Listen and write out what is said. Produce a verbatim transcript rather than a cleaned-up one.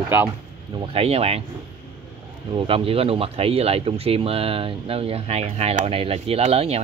Công, nu mặt khỉ nha bạn. Nu bồ công chỉ có nu mặt khỉ với lại trung sim, nó hai hai loại này là chia lá lớn nha.